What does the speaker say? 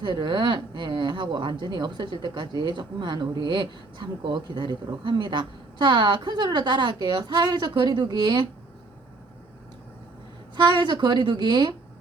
를 하고 완전히 없어질 때까지 조금만 우리 참고 기다리도록 합니다. 자, 큰 소리로 따라할게요. 사회적 거리두기. 사회적 거리두기.